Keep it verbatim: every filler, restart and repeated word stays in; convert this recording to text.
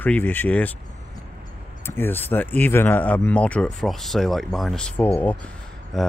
Previous years is that even a, a moderate frost, say like minus four, uh,